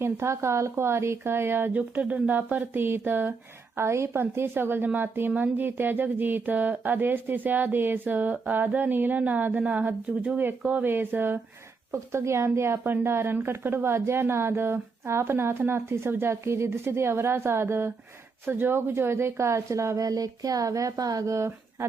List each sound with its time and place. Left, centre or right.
0.0 s a woman's voice: right
1.7 s speech: right
3.8 s speech: right
11.9 s a woman's voice: right
20.1 s speech: right
21.3 s speech: right